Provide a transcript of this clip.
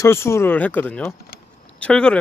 철수를 했거든요. 철거를.